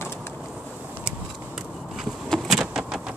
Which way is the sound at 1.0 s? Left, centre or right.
Centre.